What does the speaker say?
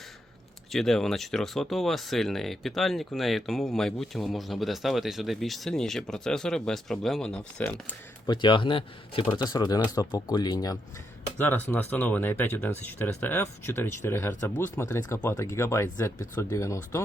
Чи йде вона 4 ватова, сильний питальник в неї, тому в майбутньому можна буде ставити сюди більш сильніші процесори, без проблем вона все потягне. Ці процесори 11 покоління. Зараз у нас встановлений i5 11400F, 4,4 Гц буст, материнська плата Gigabyte Z590.